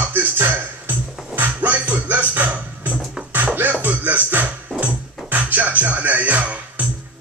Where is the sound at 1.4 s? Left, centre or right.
Right.